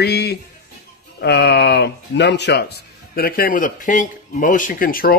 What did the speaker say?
Three nunchucks. Then it came with a pink motion control.